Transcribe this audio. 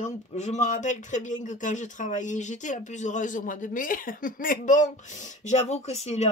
Donc, je me rappelle très bien que quand je travaillais, j'étais la plus heureuse au mois de mai. Mais bon, j'avoue que c'est